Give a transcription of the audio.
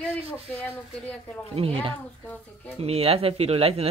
Yo dijo que ya no quería que lo metiéramos, que no sé qué. Mira, ese Firulais, si no.